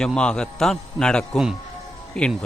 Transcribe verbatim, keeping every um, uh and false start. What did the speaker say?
கொஞ்சமாகத்தான் நடக்கும் என்பது.